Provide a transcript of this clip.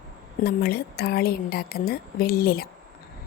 നമ്മൾ താളി ഉണ്ടാക്കുന്ന വെള്ളില.